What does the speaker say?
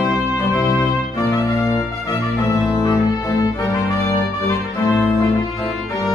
(no speech)